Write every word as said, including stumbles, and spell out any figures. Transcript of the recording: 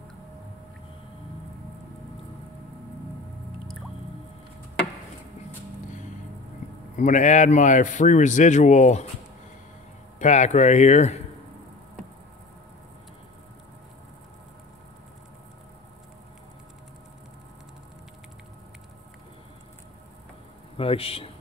I'm gonna add my free residual pack right here. Like,